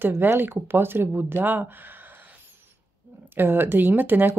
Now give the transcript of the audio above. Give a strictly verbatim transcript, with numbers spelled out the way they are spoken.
veliku potrebu da, da imate nekog